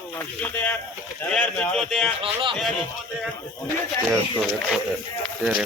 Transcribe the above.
75, 1375, 1371. 1371, 13.